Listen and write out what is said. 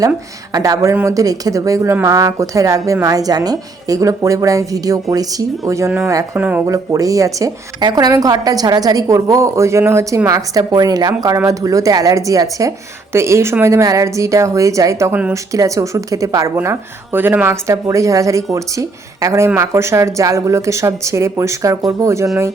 আর ডাবরের মধ্যে রেখে দেবো। এগুলো মা কোথায় রাখবে মাই জানে। এগুলো পরে পরে আমি ভিডিও করেছি, ওই জন্য এখনও ওগুলো পড়েই আছে। এখন আমি ঘরটা ঝাড়াঝাড়ি করব, ওই জন্য হচ্ছে মাস্কটা পরে নিলাম, কারণ আমার ধুলোতে অ্যালার্জি আছে। তো এই সময় তোমার অ্যালার্জিটা হয়ে যায় তখন মুশকিল আছে, ওষুধ খেতে পারবো না, ওই জন্য মাস্কটা পরে ঝাড়াঝাড়ি করছি। এখন আমি মাকড়সার জালগুলোকে সব ঝেড়ে পরিষ্কার করব, ওই জন্যই।